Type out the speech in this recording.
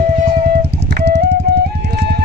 (no speech)